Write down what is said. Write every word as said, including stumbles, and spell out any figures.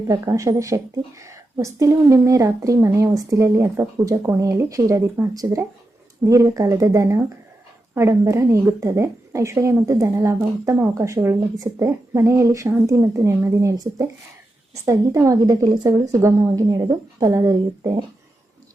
ಪ್ರಕಾಶದ ಶಕ್ತಿ. ಹೊಸ್ತಿಲು ಹುಣ್ಣಿಮೆ ರಾತ್ರಿ ಮನೆಯ ಹೊಸ್ತಿಲಲ್ಲಿ ಅಥವಾ ಪೂಜಾ ಕೋಣೆಯಲ್ಲಿ ಕ್ಷೀರದೀಪ ಹಚ್ಚಿದ್ರೆ ದೀರ್ಘಕಾಲದ ಧನ ಆಡಂಬರ ನೀಗುತ್ತದೆ. ಐಶ್ವರ್ಯ ಮತ್ತು ಧನಲಾಭ ಉತ್ತಮ ಅವಕಾಶಗಳು ಲಭಿಸುತ್ತೆ. ಮನೆಯಲ್ಲಿ ಶಾಂತಿ ಮತ್ತು ನೆಮ್ಮದಿ ನೆಲೆಸುತ್ತೆ. ಸ್ಥಗಿತವಾಗಿದ್ದ ಕೆಲಸಗಳು ಸುಗಮವಾಗಿ ನಡೆದು ಫಲ ದೊರೆಯುತ್ತೆ.